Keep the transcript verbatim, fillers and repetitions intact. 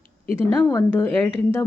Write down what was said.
ಇದನ್ನು ಒಂದು ಎರಡರಿಂದ.